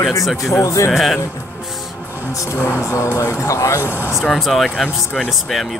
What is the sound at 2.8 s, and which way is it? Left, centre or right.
Speech, left.